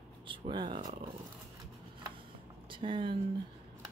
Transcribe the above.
12, 10.